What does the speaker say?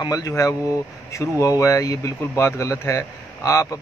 अमल जो है वो शुरू हुआ हुआ है, ये बिल्कुल बात गलत है। आप।